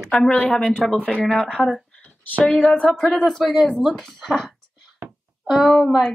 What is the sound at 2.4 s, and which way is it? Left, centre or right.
Speech, centre.